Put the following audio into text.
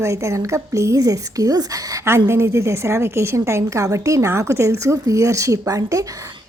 అయితే కనుక please excuse. And then ఇది దసరా వెకేషన్ టైం కాబట్టి నాకు తెలుసు వ్యూయర్షిప్ అంటే.